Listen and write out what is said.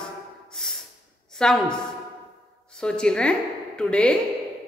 S sounds. So children, today